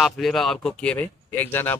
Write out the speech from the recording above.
लिएर अर्को के अरे एकजना।